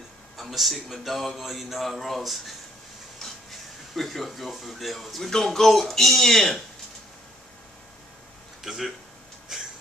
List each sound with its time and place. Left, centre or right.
0.4 s speech: centre
3.9 s speech: centre
8.6 s speech: centre
9.5 s a sound: centre